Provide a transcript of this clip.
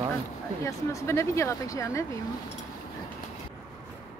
Já jsem na sebe neviděla, takže já nevím.